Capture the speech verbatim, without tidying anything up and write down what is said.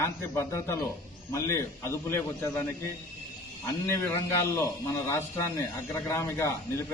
శాంతి భద్రతలు మళ్లీ అదుపులోకి వచ్చేదానికి, అన్ని రంగాల్లో మన రాష్ట్రాన్ని అగ్రగామిగా నిలిపే.